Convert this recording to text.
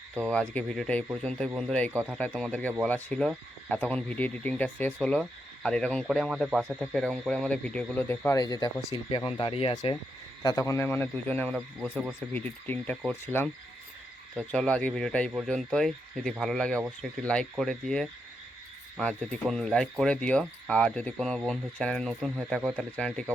তো আজকে ভিডিওটা এই পর্যন্তই বন্ধুরা, এই কথাটা তোমাদেরকে বলা ছিল। এতক্ষণ ভিডিও এডিটিংটা শেষ হলো। আর এরকম করে আমাদের পাশে থেকে এরকম করে আমাদের ভিডিওগুলো দেখো। আর এই যে দেখো শিল্পী এখন দাঁড়িয়ে আছে, ততক্ষণে মানে দুজনে আমরা বসে বসে ভিডিও এডিটিংটা করছিলাম। তো চলো আজকে ভিডিওটা এই পর্যন্তই। যদি ভালো লাগে অবশ্যই একটি লাইক করে দিয়ে, আর যদি কোনো লাইক করে দিও, আর যদি কোনো বন্ধু চ্যানেলে নতুন হয়ে থাকো তাহলে চ্যানেলটিকে।